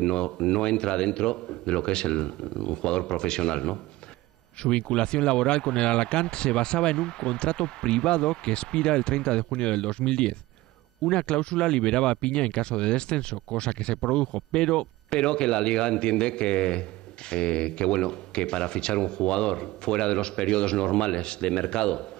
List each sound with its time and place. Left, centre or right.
0.0 s speech: left